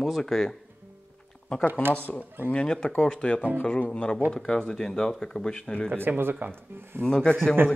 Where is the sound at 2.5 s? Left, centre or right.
Centre.